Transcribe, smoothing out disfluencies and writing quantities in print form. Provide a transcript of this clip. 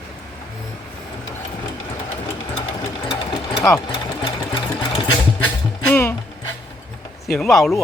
อ้าว เสียงวาล์วรั่ว